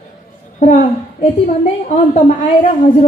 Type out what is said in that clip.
र यति भन्दै अन्तमा आएर हजुर।